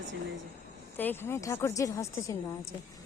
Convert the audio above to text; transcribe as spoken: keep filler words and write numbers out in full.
তো এখানে ঠাকুরজির হস্তচিহ্ন আছে।